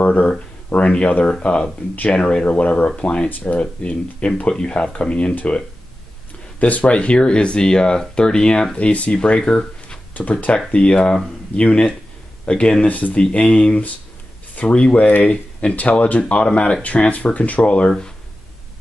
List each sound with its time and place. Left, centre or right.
0.0 s speech: left
3.3 s speech: left
3.5 s speech: left
6.6 s speech: left
8.7 s speech: left
9.4 s speech: centre
10.7 s speech: left
12.8 s speech: left
13.2 s speech: left
15.2 s speech: left